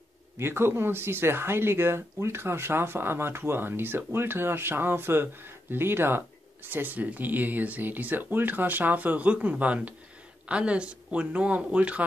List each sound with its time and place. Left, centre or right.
0.4 s speech: right